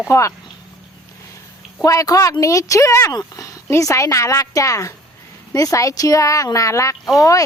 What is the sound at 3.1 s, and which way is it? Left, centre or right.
A woman's voice, left.